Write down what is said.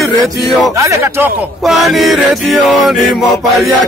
Retio. Dale katoko. Kwani retio ni mopalia.